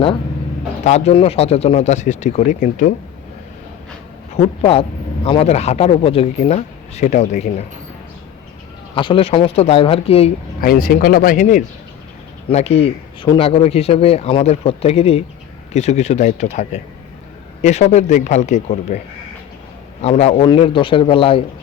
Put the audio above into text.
না, তার জন্য সচেতনতা সৃষ্টি করি, কিন্তু ফুটপাত আমাদের হাঁটার উপযোগী কিনা সেটাও দেখি না। আসলে সমস্ত দায়ভার কি এই আইনশৃঙ্খলা বাহিনীর, নাকি সুনাগরিক হিসেবে আমাদের প্রত্যেকেরই কিছু কিছু দায়িত্ব থাকে? এসবের দেখভাল কে করবে? আমরা অন্যের দোষের বেলায়।